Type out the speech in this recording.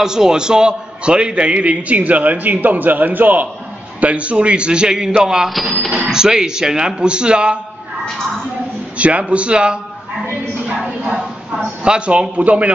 告诉我说，合力等于0，静者恒静，动者恒作，等速率直线运动啊，所以显然不是啊，显然不是啊，它从不动变成。